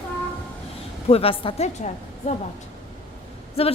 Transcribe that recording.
Pływa stateczek. Zobacz. Zobacz.